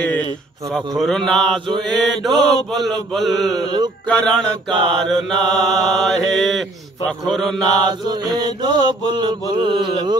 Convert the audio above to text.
فخر ناز ايڏو بلبل ڪرڻ ڪار ناهي، فخر ناز ايڏو بلبل۔